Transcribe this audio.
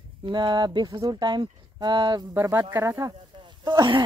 मैं बेफजूल टाइम बर्बाद कर रहा था। तो।